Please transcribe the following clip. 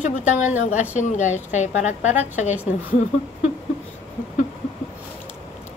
Butangan og asin, guys, kay parat-parat siya, guys, no.